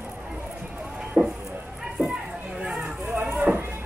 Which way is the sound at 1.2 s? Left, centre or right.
Right.